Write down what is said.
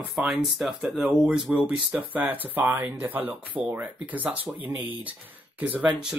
Find stuff, that there always will be stuff there to find if I look for it, because that's what you need. Because eventually